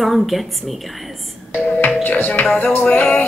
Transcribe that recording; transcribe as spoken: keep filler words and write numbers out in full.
Song gets me, guys. Judging by the way.